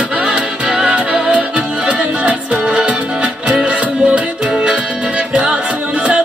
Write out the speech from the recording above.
Mam wiaro i wytężaj słuch, ten swój młody duch, pracująca.